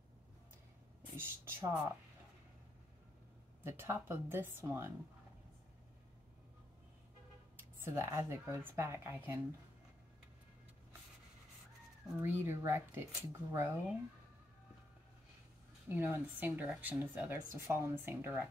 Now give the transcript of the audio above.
is chop the top of this one so that as it grows back, I can redirect it to grow, you know, in the same direction as the others, to fall in the same direction.